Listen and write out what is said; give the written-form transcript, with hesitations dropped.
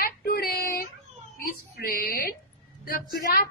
Today. His friend, the crab.